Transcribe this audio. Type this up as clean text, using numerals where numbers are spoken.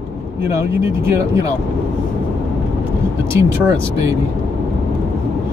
You know, you need to get, you know, the Team Turrets, baby.